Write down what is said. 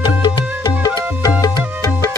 (no speech)